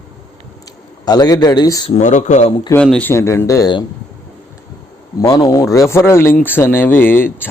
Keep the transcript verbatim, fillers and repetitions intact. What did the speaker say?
అలాగే డాడీస్, మరొక ముఖ్యమైన విషయం ఏంటంటే, మనం రెఫరల్ లింక్స్ అనేవి.